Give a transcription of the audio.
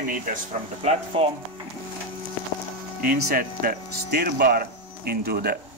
Meters from the platform. Insert the stir bar into the